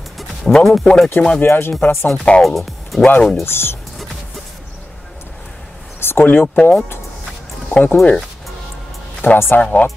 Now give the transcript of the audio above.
Vamos por aqui uma viagem para São Paulo, Guarulhos. Escolhi o ponto, concluir. Traçar rota.